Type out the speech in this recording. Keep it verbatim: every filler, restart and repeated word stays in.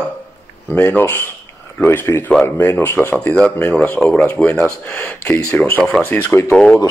Menos lo espiritual, menos la santidad, menos las obras buenas que hicieron San Francisco y todos.